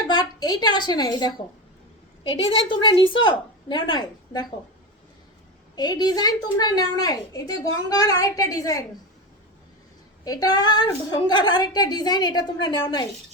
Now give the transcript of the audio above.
But এইটা আসে নাই। দেখো, এই ডিজাইন তোমরা নিছো? নেও নাই। দেখো, এই ডিজাইন তোমরা নেও নাই। এই যে গঙ্গার আরেকটা ডিজাইন, এটা গঙ্গার আরেকটা ডিজাইন, এটা তোমরা নেও নাই।